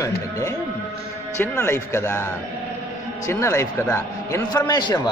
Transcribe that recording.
ఏంటంటే చిన్న లైఫ్ కదా, చిన్న లైఫ్ కదా, ఇన్ఫర్మేషన్.